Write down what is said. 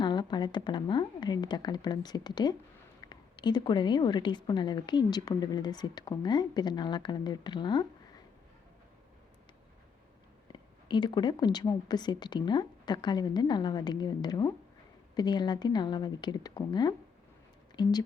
நல்லா பழுத்த பழமாக 2 தக்காளி பழம் சேர்த்துட்டு இது கூடவே 1 டீஸ்பூன் அளவுக்கு இஞ்சி பூண்டு விழுது சேர்த்துக்கோங்க. இப்போ இதை நல்லா கலந்து விட்டுறலாம். இது கூட கொஞ்சமாக உப்பு சேர்த்துட்டிங்கன்னா தக்காளி வந்து நல்லா வதங்கி வந்துடும். இப்போ இது எல்லாத்தையும் நல்லா வதக்கி எடுத்துக்கோங்க. இஞ்சி